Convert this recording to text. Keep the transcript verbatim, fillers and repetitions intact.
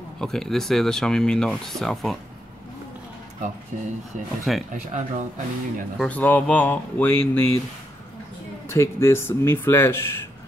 Okay, this is the Xiaomi Mi Note cell phone. 好，先先 OK 还是安装二零一六年的。 First of all, we need take this Mi Flash.